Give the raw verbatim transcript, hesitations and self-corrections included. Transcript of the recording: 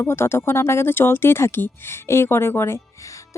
ততক্ষণ আমরা কিন্তু চলতেই থাকি এই করে করে। তো।